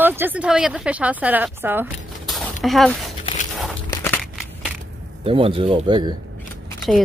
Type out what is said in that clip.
Just until we get the fish house set up, so I have. Them ones are a little bigger. Show you.